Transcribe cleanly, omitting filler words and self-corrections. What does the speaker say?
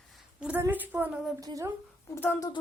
Buradan 3 puan alabilirim. Buradan da